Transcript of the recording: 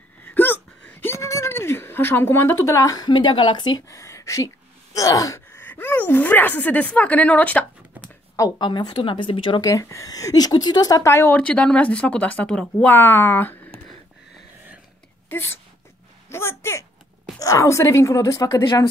Așa, am comandat-o de la Media Galaxy și nu vrea să se desfacă, nenorocita. Au, mi-am făcut una peste picior, ok. Deci cuțitul ăsta taie orice, dar nu vrea să desfacă o tastatură. Wow! Desfă-te! O să revin când o desfac, că deja nu.